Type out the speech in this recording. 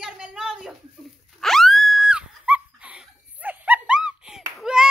El novio. ¡Ah!